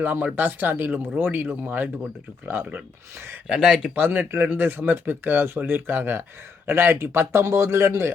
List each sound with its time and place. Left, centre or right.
0.0 s speech: right
3.4 s speech: centre
3.9 s speech: right